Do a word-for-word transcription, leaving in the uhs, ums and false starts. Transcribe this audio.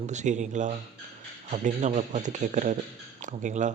அன்பு செய்கிறீங்களா அப்படின்னு நம்மளை பார்த்து கேட்குறாரு. ஓகேங்களா?